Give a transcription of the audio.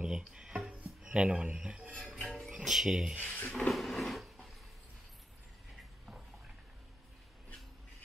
นี้ แน่นอนนะ โอเค